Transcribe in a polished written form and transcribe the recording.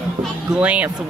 Glance.